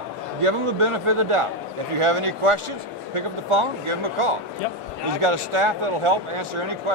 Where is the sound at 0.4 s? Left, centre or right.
Right.